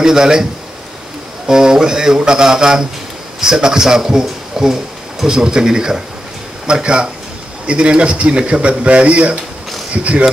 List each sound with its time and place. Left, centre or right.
0.0 s speech: centre
1.5 s a man's voice: centre; by 9.4 s right